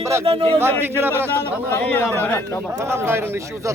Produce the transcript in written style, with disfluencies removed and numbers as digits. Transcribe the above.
Bırak. Lan 1000 lira bıraktım. Tamam. Tamam gayrının işi uzat.